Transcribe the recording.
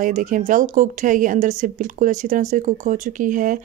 ये देखें well cooked है, ये अंदर से बिल्कुल अच्छी तरह से कुक हो चुकी है।